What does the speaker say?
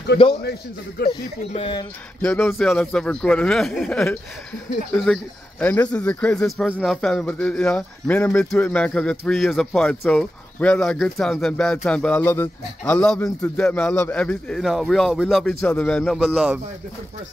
Good donations of the good people, man. Yeah, don't say all that stuff recorded, man. And this is the craziest person in our family, but you know, me and him been through it, man, because we're 3 years apart. So we had our good times and bad times, but I love it. I love him to death, man. I love everything. You know, we love each other, man. Nothing but love. By a different person.